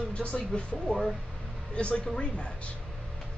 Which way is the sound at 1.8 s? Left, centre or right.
Left.